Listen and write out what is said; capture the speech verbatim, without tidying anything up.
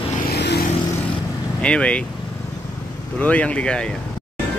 Anyway, tuloy ang ligaya.